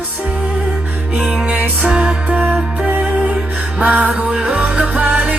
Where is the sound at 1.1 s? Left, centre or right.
Right.